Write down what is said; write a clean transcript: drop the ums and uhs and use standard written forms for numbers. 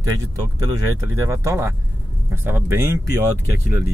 Interditou que pelo jeito ali deve atolar. Mas estava bem pior do que aquilo ali.